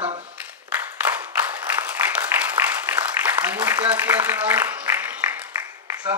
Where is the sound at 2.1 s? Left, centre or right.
Centre.